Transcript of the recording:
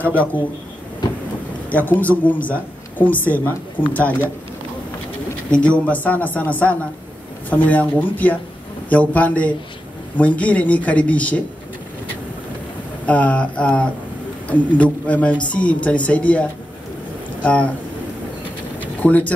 Kabla ya kumzungumza, kumsema, kumtaja, ningeomba sana sana sana familia yangu mpya ya upande mwingine nikaribishe. Ndugu MMC mtanisaidia kuleta.